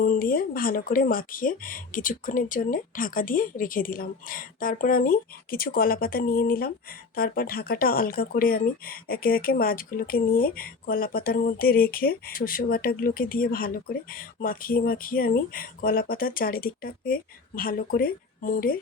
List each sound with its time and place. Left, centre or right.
0.0 s speech: left